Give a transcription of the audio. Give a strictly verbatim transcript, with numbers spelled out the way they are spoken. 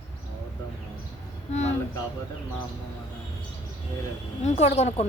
వద్దమ్మా. మళ్ళీ కాకపోతే మా అమ్మ మా నాన్న వేరే. ఇంకోటి కొనుక్కుంటాం.